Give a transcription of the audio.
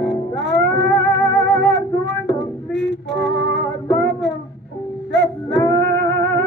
I'm going to sleep, boy, mama, just now.